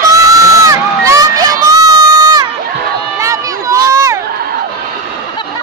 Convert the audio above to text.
Love you more! Love you more!